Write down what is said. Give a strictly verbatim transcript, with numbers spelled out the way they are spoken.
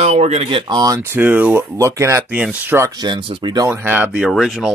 Now we're gonna get on to looking at the instructions, since we don't have the original.